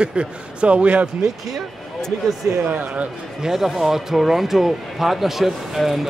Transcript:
So we have Nick here. Nick is the head of our Toronto partnership and